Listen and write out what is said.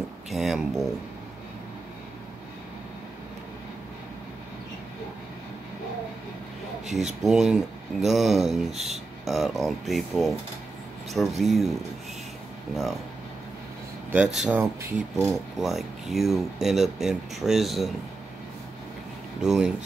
Campbell. She's pulling guns out on people for views. Now, that's how people like you end up in prison doing